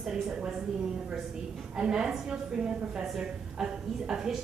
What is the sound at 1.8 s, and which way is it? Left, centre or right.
A woman's voice, centre.